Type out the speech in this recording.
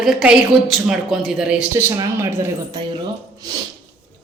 ಕೈಗೊಜ್ಜು ಮಾಡ್ಕೊತಿದ್ದಾರೆ. ಎಷ್ಟು ಚೆನ್ನಾಗಿ ಮಾಡ್ತಾರೆ ಗೊತ್ತಾ ಇವರು.